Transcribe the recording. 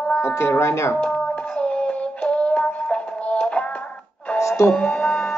Okay, right now. Stop.